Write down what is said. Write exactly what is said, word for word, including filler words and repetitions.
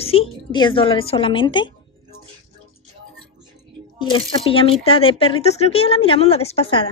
Sí, diez dólares solamente. Y esta pijamita de perritos, creo que ya la miramos la vez pasada.